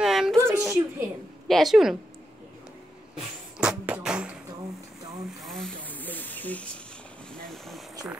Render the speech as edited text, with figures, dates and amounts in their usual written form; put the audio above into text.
Let me shoot him. Yeah, shoot him. Don't, Matrix. Matrix.